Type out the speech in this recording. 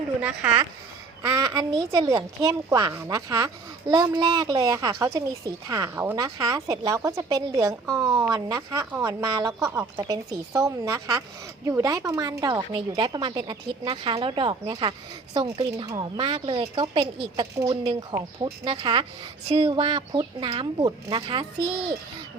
ดูนะคะ อันนี้จะเหลืองเข้มกว่านะคะ เริ่มแรกเลยอะค่ะเขาจะมีสีขาวนะคะ เสร็จแล้วก็จะเป็นเหลืองอ่อนนะคะ อ่อนมาแล้วก็ออกจะเป็นสีส้มนะคะ อยู่ได้ประมาณดอกเนี่ยอยู่ได้ประมาณเป็นอาทิตย์นะคะ แล้วดอกเนี่ยค่ะ ส่งกลิ่นหอมมากเลย ก็เป็นอีกตระกูลหนึ่งของพุทธนะคะ ชื่อว่าพุทธน้ำบุตรนะคะที่